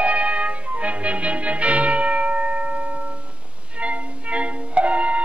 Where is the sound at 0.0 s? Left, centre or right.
Right.